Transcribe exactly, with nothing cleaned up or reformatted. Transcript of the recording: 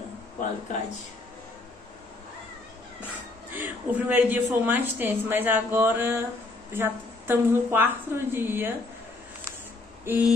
O alicate. O primeiro dia foi o mais tenso, mas agora já estamos no quarto dia. E